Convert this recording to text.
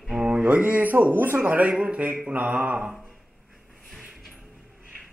여기서 옷을 갈아입으면 되겠구나.